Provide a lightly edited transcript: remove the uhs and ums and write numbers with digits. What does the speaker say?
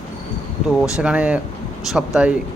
তো সেখানে সপ্তাহে।